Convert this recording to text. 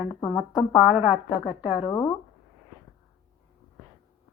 మొత్తం పాలరాతితో కట్టారు.